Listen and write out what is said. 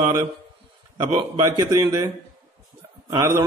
6. അപ്പോൾ ബാക്കി എത്രയുണ്ട്? 6 തവണ.